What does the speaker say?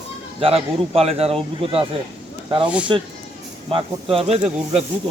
যারা গরু পালে, যারা অভিজ্ঞতা আছে, তারা অবশ্যই মার্ক করতে পারবে যে গরুটার দুধ।